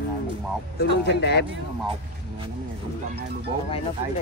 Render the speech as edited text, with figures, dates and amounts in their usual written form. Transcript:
Mùng 1 Tôi luôn xinh đẹp. 1 năm 2024.